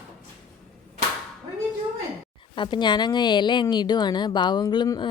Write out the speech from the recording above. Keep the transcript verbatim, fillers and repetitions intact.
What are you doing? അപ്പം ഞാനങ്ങ് ഇല അങ്ങ് ഇടുവാണ്. ബാവുങ്ങളും.